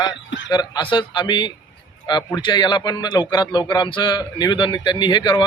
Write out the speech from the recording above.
तर असंच आम्ही पुढच्या याला पण लवकरात लवकर आमचं निवेदन त्यांनी हे करावं.